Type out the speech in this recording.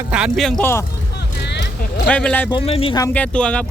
ฐานเพียงพอ ไม่เป็นไรผมไม่มีคำแก้ตัวครับ